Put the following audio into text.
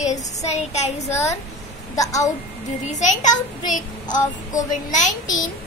Sanitizer. The recent outbreak of COVID-19.